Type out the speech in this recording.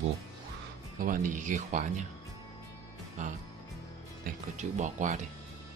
Các bạn để ý cái khóa nhé. Đây có chữ bỏ qua đây.